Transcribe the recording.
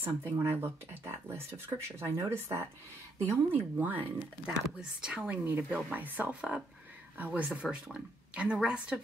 Something when I looked at that list of scriptures. I noticed that the only one that was telling me to build myself up was the first one. And the rest of